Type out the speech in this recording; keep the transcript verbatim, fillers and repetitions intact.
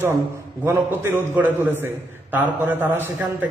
গণপ্রতিরোধ গড়ে তুলেছে। তারপরে তারা সেখান থেকে।